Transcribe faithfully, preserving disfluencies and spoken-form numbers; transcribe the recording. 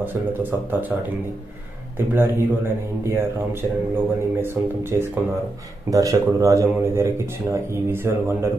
వసూళ్లతో సత్తా చాటింది. త్రిబులార్ హీరోలైన NTR, Ram Charan global image సొంతం చేసుకున్నారు. దర్శకుడు రాజమౌళి తెరకెక్కించిన ఈ విజువల్ వండర్.